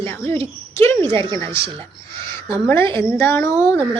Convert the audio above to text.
അങ്ങനെ ഒരിക്കലും വിചാരിക്കേണ്ട ആവശ്യമില്ല. നമ്മൾ എന്താണോ നമ്മുടെ